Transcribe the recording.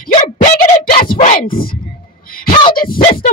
Your bigoted best friends. How this system